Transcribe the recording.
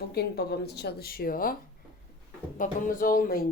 Bugün babamız çalışıyor. Babamız olmayınca.